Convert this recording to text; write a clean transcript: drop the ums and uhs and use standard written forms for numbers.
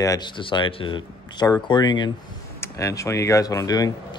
I just decided to start recording and showing you guys what I'm doing.